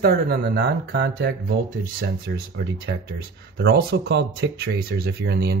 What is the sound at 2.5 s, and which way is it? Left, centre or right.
Speech, right.